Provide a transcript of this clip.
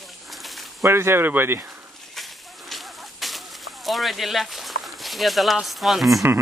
Where is everybody? Already left. We are the last ones.